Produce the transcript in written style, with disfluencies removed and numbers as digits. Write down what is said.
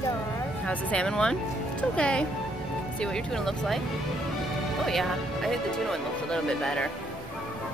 How's the salmon one? It's okay. See what your tuna looks like. Oh yeah, I think the tuna one looks a little bit better.